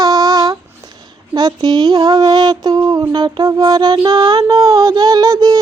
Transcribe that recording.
નથી હવે તું નટવર નાનો, જલ્દી.